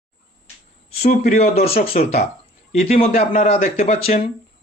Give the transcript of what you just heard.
সুপ্রিয় দর্শক শ্রোতা, ইতিমধ্যে আপনারা দেখতে পাচ্ছেন।